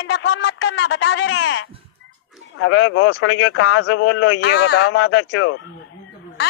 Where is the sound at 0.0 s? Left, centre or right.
Left.